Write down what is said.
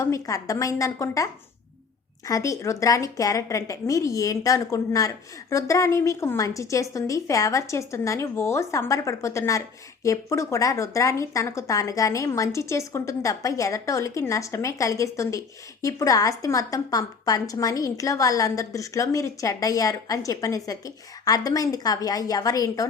మీకు అర్థమైందనుకుంటా. అది రుద్రాణి క్యారెక్టర్ అంటే. మీరు ఏంటో అనుకుంటున్నారు, రుద్రాణి మీకు మంచి చేస్తుంది, ఫేవర్ చేస్తుందని ఓ సంబరపడిపోతున్నారు. ఎప్పుడు కూడా రుద్రాణి తనకు తానుగానే మంచి చేసుకుంటుంది తప్ప ఎదటోళ్ళకి నష్టమే కలిగిస్తుంది. ఇప్పుడు ఆస్తి మొత్తం పంచమని ఇంట్లో వాళ్ళందరి దృష్టిలో మీరు చెడ్డయ్యారు అని చెప్పనేసరికి అర్థమైంది కావ్య ఎవరేంటో.